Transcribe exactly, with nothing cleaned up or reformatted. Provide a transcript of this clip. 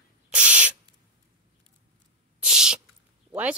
Why is